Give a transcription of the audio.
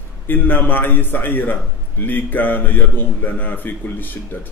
Inna ma'i sa'iran lii kaana yad'u lana fi kulli shiddati.